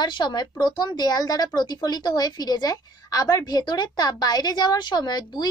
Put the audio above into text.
সময় প্রথম দেয়াল দ্বারা প্রতিফলিত হয়ে ফিরে যায়, আবার ভেতরের তাপ বাইরে যাওয়ার সময় দুই